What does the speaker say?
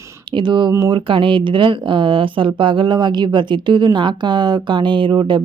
ಇದು 3 ಕಾಣೆ ಇದ್ದಿದ್ರೆ ಸ್ವಲ್ಪ ಅಗಲವಾಗಿ ಬರ್ತಿತ್ತು. ಇದು 4 ಕಾಣೆ ಇರೋ ಡಬ್ಬಿ.